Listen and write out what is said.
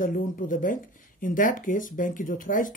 The loan to the bank. In that case, bank is authorized.